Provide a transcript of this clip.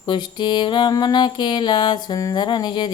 कुष्ठी ब्राह्मण केला सुंदर निज.